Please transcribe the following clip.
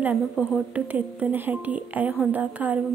ලැම පොහොට්ටු තෙත්වන හැටි ඇය හොඳාකාරව.